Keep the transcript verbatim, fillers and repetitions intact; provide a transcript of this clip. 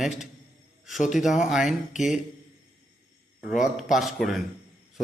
Next, সতীদাহ আইন কে রদ পাশ করেন?